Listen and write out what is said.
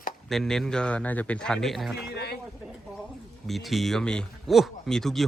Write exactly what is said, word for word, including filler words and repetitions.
เน้นๆก็น่าจะเป็นคันนี้นะครับ บี ที ก็มีวู้มีทุกยี่